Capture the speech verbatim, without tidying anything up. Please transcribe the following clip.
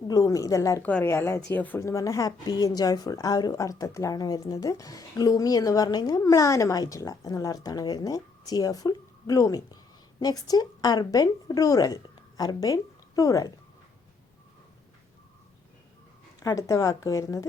Gloomy. ഇതെല്ലാവർക്കും അറിയാമല്ലേ? Cheerful എന്ന് പറഞ്ഞാൽ ഹാപ്പി, എൻജോയ്ഫുൾ, ആ ഒരു അർത്ഥത്തിലാണ് വരുന്നത്. ഗ്ലൂമി എന്ന് പറഞ്ഞു കഴിഞ്ഞാൽ മ്ലാനമായിട്ടുള്ള എന്നുള്ള അർത്ഥമാണ് വരുന്നത്. Cheerful, gloomy. Next, urban, rural. Urban, rural. അടുത്ത വാക്ക് വരുന്നത്.